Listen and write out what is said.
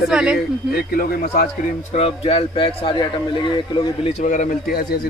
वाले। 1 किलो की massage cream, scrub, gel pack सारी आइटम मिलेगी। 1 किलो की ब्लीच वगैरह मिलती है, ऐसी ऐसी।